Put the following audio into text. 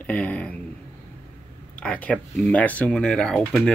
And I kept messing with it. I opened it.